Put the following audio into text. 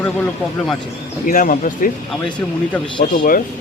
বললো প্রবলেম আছে। কি নাম আপনার স্ত্রীর? আমার স্ত্রী মনিকা বিশ্বাস। কত বয়স?